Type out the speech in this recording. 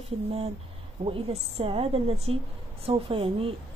في المال وإلى السعادة التي سوف يعني.